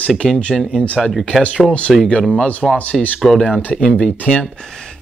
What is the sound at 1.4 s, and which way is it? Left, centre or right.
Speech, left.